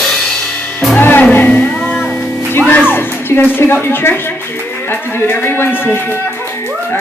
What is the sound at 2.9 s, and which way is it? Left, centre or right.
Music, left.